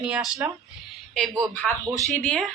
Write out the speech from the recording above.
নিয়ে আসলাম। এই ভাত বসিয়ে দিয়ে।